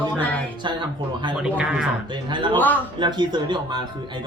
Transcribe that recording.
ให้ ใช่ทำ choreo ให้แล้วก็ครูสอนเต้นให้แล้วก็แล้ว teaser ที่ออกมาคือไอ